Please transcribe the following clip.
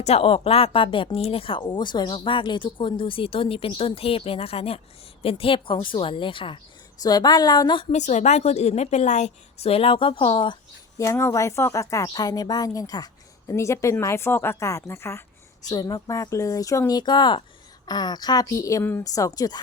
จะออกรากมาแบบนี้เลยค่ะ โอ้สวยมากๆเลยทุกคนดูสิต้นนี้เป็นต้นเทพเลยนะคะ เนี่ยเป็นเทพของสวนเลยค่ะ สวยบ้านเราเนาะไม่สวยบ้านคนอื่นไม่เป็นไร สวยเราก็พอเลี้ยงเอาไว้ฟอกอากาศภายในบ้านกันค่ะอันนี้จะเป็นไม้ฟอกอากาศนะคะ สวยมากๆเลย ช่วงนี้ก็ ค่า PM 2.5